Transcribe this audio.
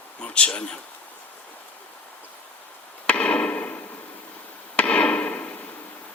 Мовчання.